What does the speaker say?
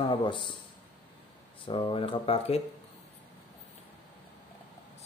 Mga boss. So, nakapacket.